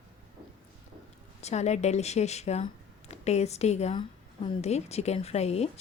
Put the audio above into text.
చాలా డెలిషియస్గా, టేస్టీగా ఉంది చికెన్ ఫ్రై.